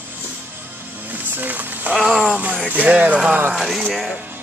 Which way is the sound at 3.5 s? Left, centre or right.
Centre.